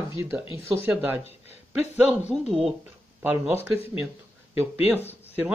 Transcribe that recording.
Vida em sociedade. Precisamos um do outro para o nosso crescimento. Eu penso ser um.